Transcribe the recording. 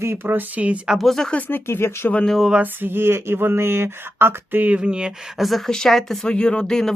Просіть, або захисників, якщо вони у вас є і вони активні, захищайте свою родину.